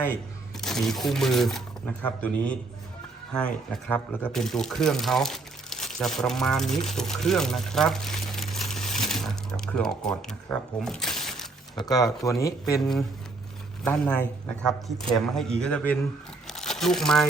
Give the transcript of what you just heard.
มีคู่มือนะครับตัวนี้ ให้นะครับ แล้วก็เป็นตัวเครื่องเขา จะประมาณนี้ตัวเครื่องนะครับ อ่ะเดี๋ยวเครื่องออกก่อนนะครับผม แล้วก็ตัวนี้เป็น ด้านในนะครับที่แถมมาให้อีกก็จะเป็น ลูกไม้